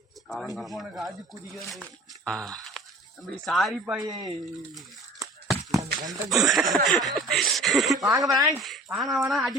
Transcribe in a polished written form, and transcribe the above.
காலங்காலம். ஆ. தம்பி, சாரி பாயே. வாங்க ஃப்ரெண்ட்ஸ், வாணா வாணா அடி.